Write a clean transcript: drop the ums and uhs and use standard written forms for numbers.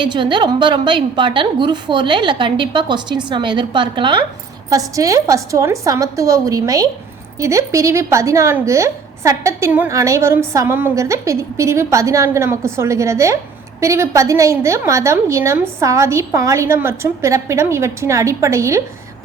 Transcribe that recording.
Page வந்து ரொம்ப ரொம்ப இம்பார்ட்டன்ட். குரூப் 4ல் இல்லை கண்டிப்பாக கொஸ்டின்ஸ் நம்ம எதிர்பார்க்கலாம். ஃபஸ்ட் ஒன் சமத்துவ உரிமை. இது பிரிவு 14. சட்டத்தின் முன் அனைவரும் சமம்ங்கிறது பிரிவு 14 நமக்கு சொல்லுகிறது. பிரிவு 15 மதம், இனம், சாதி, பாலினம் மற்றும் பிறப்பிடம் இவற்றின் அடிப்படையில்.